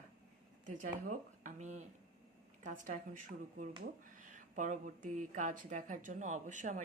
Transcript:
তো যাই হোক, আমি কাজটা এখন শুরু করব। পরবর্তী কাজ দেখার জন্য অবশ্যই আমার